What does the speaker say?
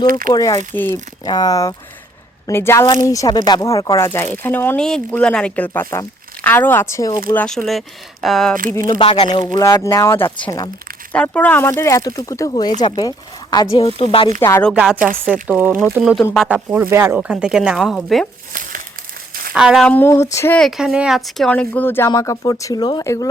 করে আর কি মানে জ্বালানি হিসাবে ব্যবহার করা যায়। এখানে অনেকগুলো নারকেল পাতা আরও আছে, ওগুলো আসলে বিভিন্ন বাগানে, ওগুলো আর নেওয়া যাচ্ছে না। তারপরও আমাদের এতটুকুতে হয়ে যাবে। আর যেহেতু বাড়িতে আরও গাছ আছে, তো নতুন নতুন পাতা পড়বে আর ওখান থেকে নেওয়া হবে। আর আম্মু হচ্ছে এখানে আজকে অনেকগুলো জামা কাপড় ছিল, এগুলো।